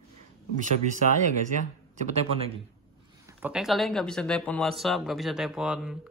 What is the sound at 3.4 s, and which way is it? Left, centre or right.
Speech, centre.